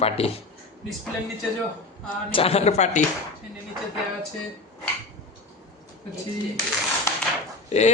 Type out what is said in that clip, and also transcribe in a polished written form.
પાટી. ડિસ્પ્લે નીચે જો આ. ચાર પાટી. એની નીચેથી આ છે, પછી. એ.